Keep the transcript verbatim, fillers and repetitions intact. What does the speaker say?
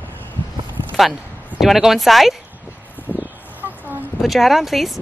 Fun. Do you wanna go inside? Hat on. Put your hat on, please.